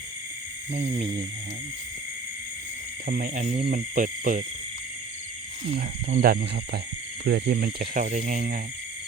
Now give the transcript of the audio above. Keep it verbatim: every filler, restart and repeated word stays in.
ไม่มีนะครับ ทำไมอันนี้มันเปิดเปิด ต้องดันเข้าไป เพื่อที่มันจะเข้าได้ง่ายๆ